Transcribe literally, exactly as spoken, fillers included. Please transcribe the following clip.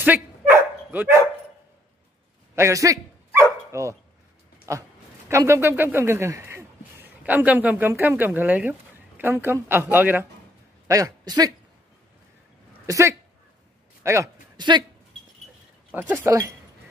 Speak. Good. Tiger, speak. Oh. Ah. Come, come, come, come, come, come, come. Come, come, come, come, come, come, come, come, come, come. Ah, लगेर। Tiger, speak. Speak. Tiger, speak. भाग्छस् तँलाई।